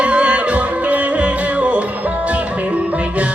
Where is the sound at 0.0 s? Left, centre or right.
Right.